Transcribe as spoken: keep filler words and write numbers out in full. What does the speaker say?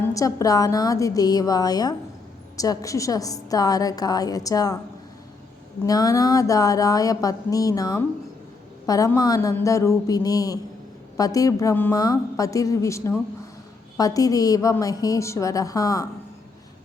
పంచప్రాణాధిదేవాయ చక్షుషస్తారకాయ చ. జ్ఞానాధారాయ పత్నీనాం పరమానందరూపిణే. పతిర్బ్రహ్మ పతిర్విష్ణుః పతిరేవ మహేశ్వరః.